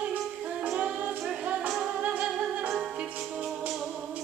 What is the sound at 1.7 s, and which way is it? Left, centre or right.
Music, centre.